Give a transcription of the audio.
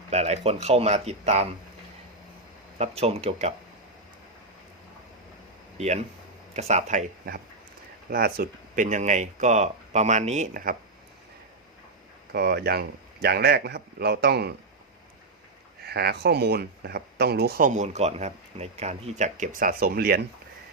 หลายๆ คนเข้ามาติดตาม รับชมเกี่ยวกับ เหรียญกระสาบไทยนะครับ ล่าสุดเป็นยังไงก็ประมาณนี้นะครับ ก็อย่างแรกนะครับ เราต้องหาข้อมูลนะครับ ต้องรู้ข้อมูลก่อนนะครับ ในการที่จะเก็บสะสมเหรียญ